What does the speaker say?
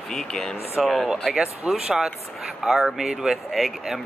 Vegan. So yet. I guess flu shots are made with egg